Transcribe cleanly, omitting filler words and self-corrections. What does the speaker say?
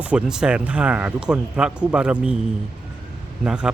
ฝนแสนห่าทุกคนพระคู่บารมี นะครับ